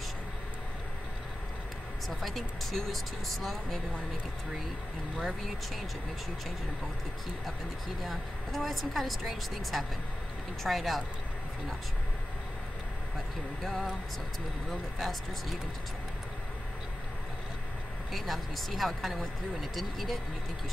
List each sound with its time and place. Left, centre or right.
2.0 s speech: centre
5.1 s speech: centre
8.0 s speech: centre
13.6 s speech: centre
18.1 s speech: centre